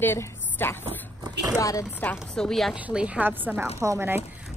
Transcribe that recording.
Stuff, rotten stuff. So we actually have some at home, and I